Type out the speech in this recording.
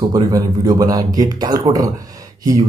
ऊपर भी मैंने वीडियो बनाया, गेट कैलकुलेटर ही।